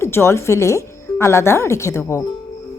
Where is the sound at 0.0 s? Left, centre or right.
Centre.